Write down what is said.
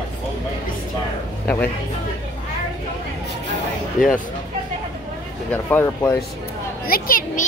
That way. Yes. We got a fireplace. Look at me.